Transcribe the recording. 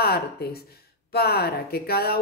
Partes para que cada